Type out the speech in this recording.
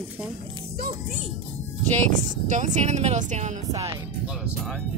So deep. Jake, don't stand in the middle, stand on the side. On the side?